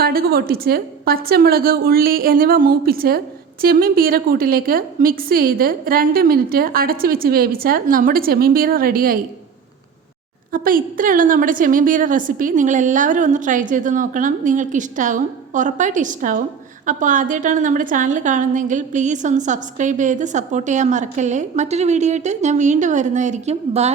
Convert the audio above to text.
കടുക് പൊട്ടിച്ച് പച്ചമുളക്, ഉള്ളി എന്നിവ മൂപ്പിച്ച് ചെമ്മീൻ പീരക്കൂട്ടിലേക്ക് മിക്സ് ചെയ്ത് 2 മിനിറ്റ് അടച്ചു വെച്ച് വേവിച്ചാൽ നമ്മുടെ ചെമ്മീൻ പീര റെഡിയായി. അപ്പോൾ ഇത്രയുള്ളൂ നമ്മുടെ ചെമ്മീൻ പീര റെസിപ്പി. നിങ്ങളെല്ലാവരും ഒന്ന് ട്രൈ ചെയ്ത് നോക്കണം. നിങ്ങൾക്ക് ഇഷ്ടമാവും, ഉറപ്പായിട്ട് ഇഷ്ടമാവും. അപ്പോൾ ആദ്യമായിട്ടാണ് നമ്മുടെ ചാനൽ കാണുന്നതെങ്കിൽ പ്ലീസ് ഒന്ന് സബ്സ്ക്രൈബ് ചെയ്ത് സപ്പോർട്ട് ചെയ്യാൻ മറക്കല്ലേ. മറ്റൊരു വീഡിയോ ആയിട്ട് ഞാൻ വീണ്ടും വരുന്നതായിരിക്കും. ബൈ.